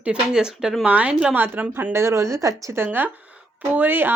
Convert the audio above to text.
Tiffin చేసుకుంటారు. మా ఇంట్లో మాత్రం పండగ రోజు ఖచ్చితంగా పూరి.